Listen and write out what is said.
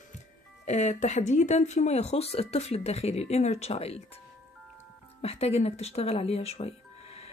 تحديدا فيما يخص الطفل الداخلي، ال inner child، محتاج انك تشتغل عليها شوية.